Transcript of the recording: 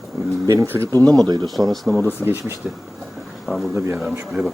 Benim çocukluğumda modaydı. Sonrasında modası geçmişti. Ha, burada bir yer varmış. Buraya bak.